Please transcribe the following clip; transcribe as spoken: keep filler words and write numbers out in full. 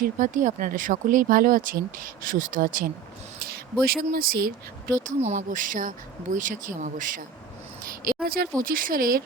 আশীর্বাদে আপনারা সকলেই ভালো আছেন, সুস্থ আছেন। বৈশাখ মাসের প্রথম অমাবস্যা বৈশাখী অমাবস্যা। এক হাজার পঁচিশ সালের।